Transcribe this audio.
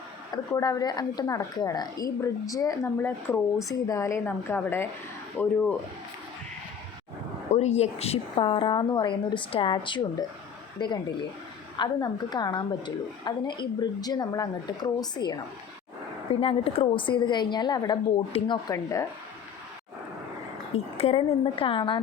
അത് കൂടെ അവർ അങ്ങോട്ട് നടക്കുകയാണ്. ഈ ബ്രിഡ്ജ് നമ്മൾ ക്രോസ് ചെയ്താലേ നമുക്കവിടെ ഒരു യക്ഷിപ്പാറ എന്ന് പറയുന്ന ഒരു സ്റ്റാച്ചു ഉണ്ട്. ഇത് കണ്ടില്ലേ, അത് നമുക്ക് കാണാൻ പറ്റുള്ളൂ. അതിന് ഈ ബ്രിഡ്ജ് നമ്മൾ അങ്ങോട്ട് ക്രോസ് ചെയ്യണം. പിന്നെ അങ്ങോട്ട് ക്രോസ് ചെയ്ത് കഴിഞ്ഞാൽ അവിടെ ബോട്ടിങ്ങൊക്കെ ഉണ്ട്. ഇക്കരെ നിന്ന് കാണാൻ.